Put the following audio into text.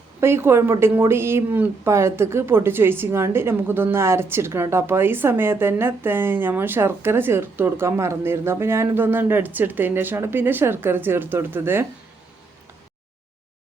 അപ്പോൾ ഈ കോഴിമുട്ടയും കൂടി ഈ പഴത്തേക്ക് പൊട്ടിച്ച് ഒഴിച്ചിങ്ങാണ്ട് നമുക്കിതൊന്ന് അരച്ചെടുക്കണം കേട്ടോ. അപ്പോൾ ഈ സമയത്ത് തന്നെ നമ്മൾ ശർക്കര ചേർത്ത് കൊടുക്കാൻ മറന്നിരുന്നു. അപ്പോൾ ഞാനിതൊന്ന് അടിച്ചെടുത്തതിന് ശേഷമാണ് പിന്നെ ശർക്കര ചേർത്ത് കൊടുത്തത്.